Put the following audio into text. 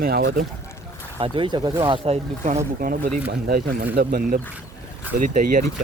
આવો તો આ જોઈ શકો છો, આ સાઈડ દુકાનો બુકાનો બધી બંધાય છે, મંડપ બંડપ બધી તૈયારી.